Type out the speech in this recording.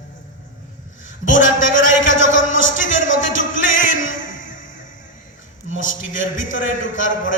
বুরাকটাকে রাইখা যখন মসজিদের মধ্যে ঢুকলেন, মসজিদের ভিতরে ঢুকার পরে।